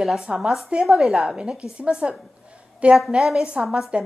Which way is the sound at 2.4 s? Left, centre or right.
Right.